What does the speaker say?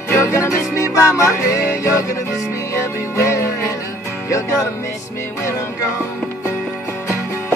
You're gonna miss me by my hair, you're gonna miss me everywhere, and you're gonna miss me when I'm gone.